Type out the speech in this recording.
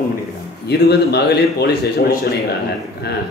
பண்ணியிருக்காங்க. 20 மகளிர் police station open பண்ணியிருக்காங்க.